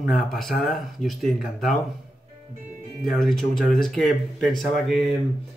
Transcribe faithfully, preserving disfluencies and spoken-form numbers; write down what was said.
Una pasada, yo estoy encantado. Ya os he dicho muchas veces que pensaba que